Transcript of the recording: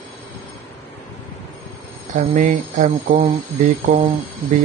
MA, MCom, BCom, B.